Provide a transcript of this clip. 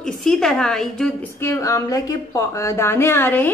इसी तरह जो इसके आंवला के दाने आ रहे हैं।